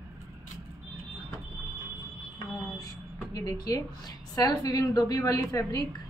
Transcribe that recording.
और ये देखिए सेल्फ वीविंग डोबी वाली फैब्रिक।